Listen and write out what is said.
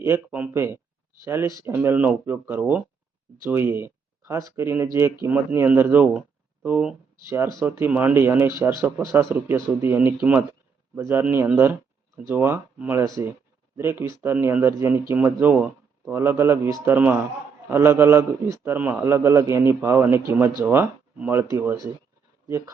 એક પંપે 40 એમએલનો ઉપયોગ કરવો જોઈએ. ખાસ કરીને જે કિંમતની અંદર જોવો તો 400થી માંડી અને 450 રૂપિયા સુધી એની કિંમત બજારની અંદર જોવા મળે છે. દરેક વિસ્તારની અંદર જેની કિંમત જુઓ તો અલગ અલગ વિસ્તારમાં અલગ અલગ એની ભાવ અને કિંમત જોવા મળતી હોય છે. જે.